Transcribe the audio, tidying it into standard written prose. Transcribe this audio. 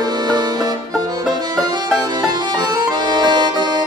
(no speech)